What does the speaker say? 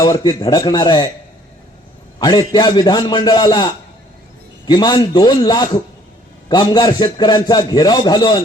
वरती धडकणार आहे आणि त्या विधानमंडळाला किमान 2 लाख कामगार शेतकऱ्यांचा घेराव घालून.